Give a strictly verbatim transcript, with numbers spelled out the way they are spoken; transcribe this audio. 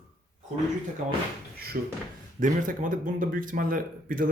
Koruyucuyu takamadık. Şu demir takamadık. Bunu da büyük ihtimalle vidaları